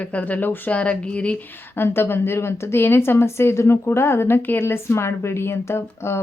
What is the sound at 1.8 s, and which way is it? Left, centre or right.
A woman's voice, left.